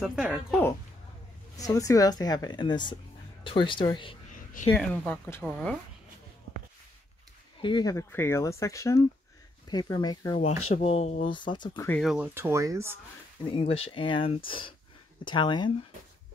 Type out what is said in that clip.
Up there, cool. So let's see what else they have in this toy store here in Varcaturo. Here you have the Crayola section. Paper maker, washables, lots of Crayola toys in English and Italian.